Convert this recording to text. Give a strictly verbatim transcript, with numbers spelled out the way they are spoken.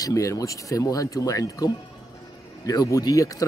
حمير، ما بغيتش تفهموها. أنتم عندكم العبودية أكثر.